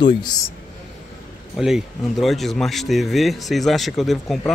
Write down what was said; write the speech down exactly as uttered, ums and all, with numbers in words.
Dois. Olha aí, Android Smart T V. Vocês acham que eu devo comprar?